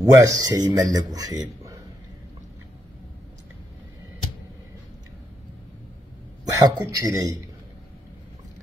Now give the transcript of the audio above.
Waa sayma lagu reeb. Waxaa ku jiray.